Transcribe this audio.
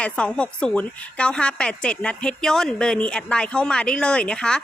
8260 9587 นัดเพชรยนต์เบอร์นี้ add ไลน์เข้ามาได้เลยนะคะ